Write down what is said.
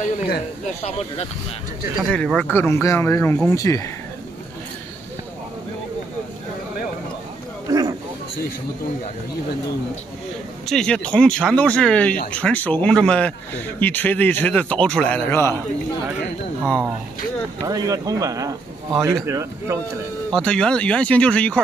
你看，那砂磨纸的打。它这里边各种各样的这种工具。所以什么东西啊？就是一分钟。这些铜全都是纯手工，这么一锤子一锤子凿出来的，是吧？哦。它是一个铜板。哦，一个烧起来的。哦，它原型就是一块。